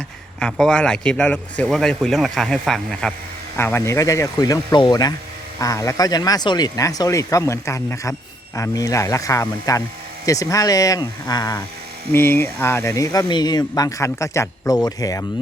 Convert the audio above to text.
เพราะว่าหลายคลิปแล้วเสี่ยอ้วนก็จะคุยเรื่องราคาให้ฟังนะครับวันนี้ก็จะคุยเรื่องโปรนะ แล้วก็ยันมาโซลิดนะโซลิดก็เหมือนกันนะครับมีหลายราคาเหมือนกัน 75 แรง มีเดี๋ยวนี้ก็มีบางคันก็จัดโปรแถม